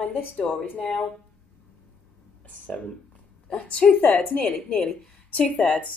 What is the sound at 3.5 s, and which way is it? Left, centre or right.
Speech, left.